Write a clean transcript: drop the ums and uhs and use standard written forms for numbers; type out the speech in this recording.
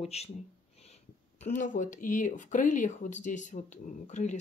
Ну вот, и в крыльях вот здесь вот крылья.